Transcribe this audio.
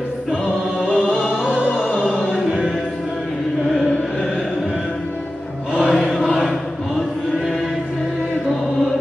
Hay hay Hazreti.